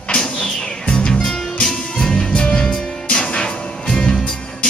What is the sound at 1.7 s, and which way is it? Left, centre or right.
Music, centre.